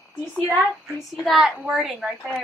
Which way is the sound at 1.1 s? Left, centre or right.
Centre.